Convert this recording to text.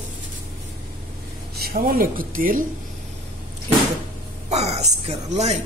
সামান্য একটু তেল, পাস করা লাইন।